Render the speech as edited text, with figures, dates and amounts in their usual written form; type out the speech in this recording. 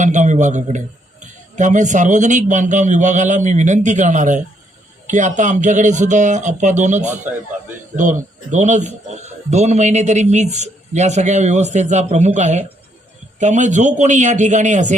बांधकाम विभागाकडे. त्यामुळे सार्वजनिक बांधकाम विभागाला मी विनंती करणार आहे की आता आमच्याकडे सुद्धा अप्पा 2 महिने तरी मीच या सगळ्या व्यवस्थेचा प्रमुख आहे. त्यामुळे जो कोणी या ठिकाणी असेल.